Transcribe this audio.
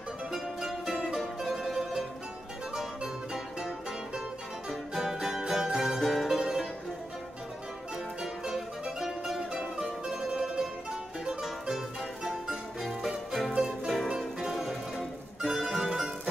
(no speech)